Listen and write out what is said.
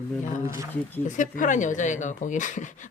야, 그 새파란 여자애가 거기.